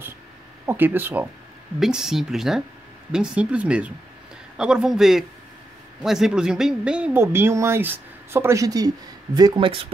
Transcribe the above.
Ok, pessoal? Bem simples, né? Bem simples mesmo. Agora vamos ver um exemplozinho bem, bem bobinho, mas só para a gente ver como é que isso